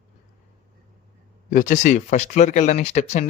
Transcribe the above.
ఇది వచ్చేసి ఫస్ట్ ఫ్లోర్కి వెళ్ళడానికి స్టెప్స్ అండి.